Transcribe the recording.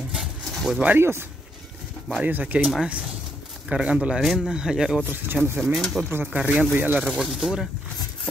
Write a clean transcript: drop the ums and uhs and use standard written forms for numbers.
Pues varios, aquí hay más cargando la arena, allá hay otros echando cemento, otros acarreando ya la revoltura.